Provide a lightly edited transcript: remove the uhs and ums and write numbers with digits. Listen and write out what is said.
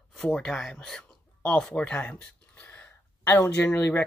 4 times. All 4 times. I don't generally